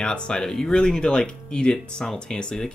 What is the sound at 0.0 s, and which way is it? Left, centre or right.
Speech, left.